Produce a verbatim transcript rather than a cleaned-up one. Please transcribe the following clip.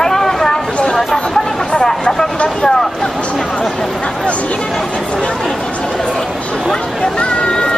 左右の安全を確かめてから渡りましょう。